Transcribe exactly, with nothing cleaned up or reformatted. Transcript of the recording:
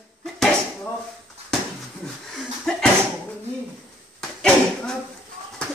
Up. Knee. Up.